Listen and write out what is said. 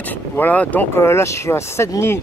Voilà, donc là je suis à Saint-Denis.